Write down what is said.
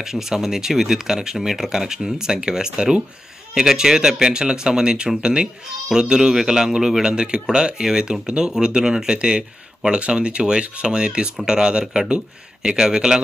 కనెక్షన్కి సంబంధించి విద్యుత్ connection, metre connection సంఖ్య వేస్తారు. ఇక చేయూత పెన్షన్లకు సంబంధించి ఉంటుంది. వృద్ధులు, వికలాంగులు వీళ్ళందరికీ కూడా ఏవైతే ఉంటుందో, వృద్ధులు ఉన్నట్లయితే వాళ్ళకి సంబంధించి వయసుకు సంబంధించి తీసుకుంటారు ఆధార్ కార్డు. ఇక వికలాంగులు.